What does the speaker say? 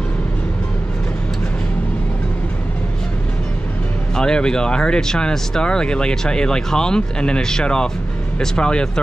Oh, there we go. I heard it trying to start, it like hummed and then it shut off. It's probably a